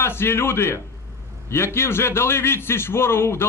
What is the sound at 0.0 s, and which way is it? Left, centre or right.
A man's voice, left.